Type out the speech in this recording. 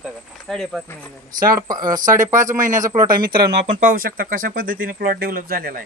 5.5 महिने झाले. 5.5 महिन्याचा प्लॉट आहे मित्रांनो. आपण पाहू शकता कशा पद्धतीने प्लॉट डेव्हलप झालेला आहे.